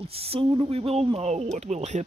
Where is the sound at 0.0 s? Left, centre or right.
Right.